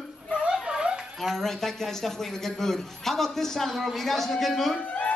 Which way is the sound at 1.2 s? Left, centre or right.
Centre.